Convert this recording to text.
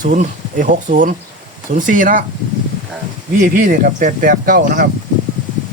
0เอ้6004เนาะ ครับ VIP เนี่ยกับ889นะครับ